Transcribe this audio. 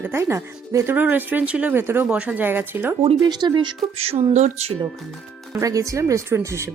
তাই না? ভেতরেও রেস্টুরেন্ট ছিল, ভেতরেও বসার জায়গা ছিল, পরিবেশটা বেশ খুব সুন্দর ছিল ওখানে। আমরা গেছিলাম রেস্টুরেন্ট হিসেবে।